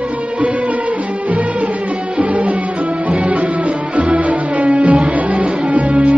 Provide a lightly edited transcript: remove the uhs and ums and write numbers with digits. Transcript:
(no speech)